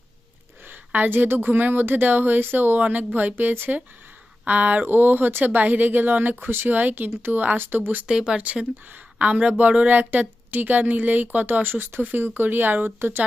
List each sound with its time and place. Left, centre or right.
0.7 s speech: right
8.0 s speech: centre
9.1 s speech: right